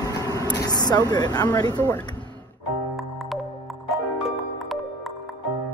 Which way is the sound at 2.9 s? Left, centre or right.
Centre.